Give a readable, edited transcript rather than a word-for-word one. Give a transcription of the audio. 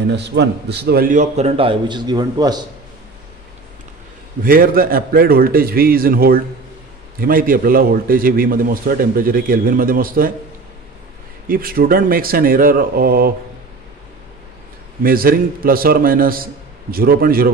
Minus 1. This is the value of current I which is given to us. Where the applied voltage V is in volt. हे माहिती आहे आपल्याला, voltage हे व्हीमध्ये मोजतो आहे, temperature हे केल्व्हिनमध्ये मोजतो आहे. If student makes an error of measuring plus or minus 0.0.